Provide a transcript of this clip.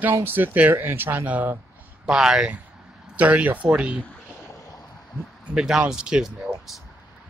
Don't sit there and trying to buy 30 or 40 McDonald's kids meals.